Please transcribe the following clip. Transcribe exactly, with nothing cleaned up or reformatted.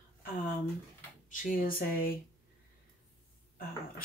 Um, she is a uh,